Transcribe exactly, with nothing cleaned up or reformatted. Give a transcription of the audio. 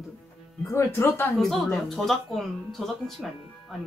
그걸 들었다는 게 그거 써도 돼요? 놀라운데. 저작권 저작권 침해 아니에요? 아니.